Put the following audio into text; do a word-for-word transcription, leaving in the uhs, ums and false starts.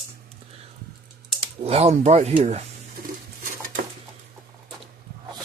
Loud and bright here.